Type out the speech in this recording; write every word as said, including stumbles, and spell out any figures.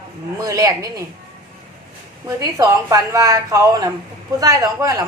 มื้อแรกนี่นี่ มื้อที่สองฝันว่าเขาน่ะผู้ชายสองคนน่ะ